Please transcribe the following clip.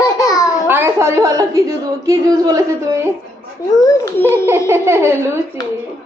আগে সরি বলো, কি জুস বলেছো তুমি? লুচি।